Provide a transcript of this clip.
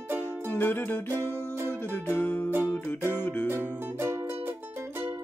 Do do do do do do do do do.